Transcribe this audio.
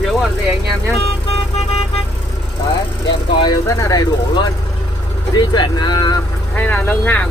Thiếu còn gì anh em nhé. Đấy, đèn còi rất là đầy đủ luôn. Di chuyển hay là nâng hạ.